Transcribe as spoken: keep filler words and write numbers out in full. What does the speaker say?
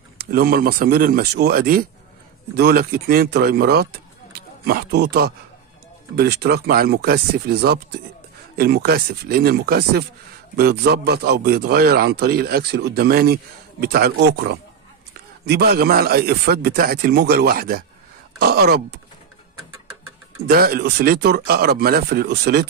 اللي هم المسامير المشقوقه دي، دولك اتنين ترايمرات محطوطة بالاشتراك مع المكثف لظبط المكثف، لأن المكثف بيتظبط أو بيتغير عن طريق الاكس القداماني بتاع الاوكرا. دي بقى يا جماعة ال I F ات بتاعه الموجه الواحدة. أقرب ده ال oscillator، أقرب ملف لل oscillator.